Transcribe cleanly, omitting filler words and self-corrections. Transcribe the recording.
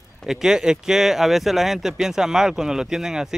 Es que a veces la gente piensa mal cuando lo tienen así.